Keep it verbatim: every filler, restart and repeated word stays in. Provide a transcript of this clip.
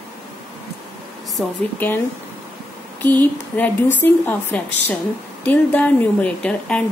So we can keep reducing a fraction till the numerator and